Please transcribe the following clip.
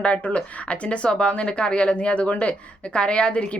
ഉണ്ടായിട്ടുള്ളൂ. അച്ഛന്റെ സ്വഭാവം നിനക്കറിയാലോ, നീ അതുകൊണ്ട് കരയാതിരിക്കും.